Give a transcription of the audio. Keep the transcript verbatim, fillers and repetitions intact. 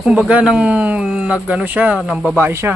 Kumbaga nang nag ano siya, nang babae siya.